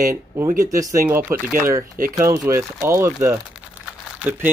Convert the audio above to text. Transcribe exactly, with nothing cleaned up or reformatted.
And when we get this thing all put together, it comes with all of the, the pins.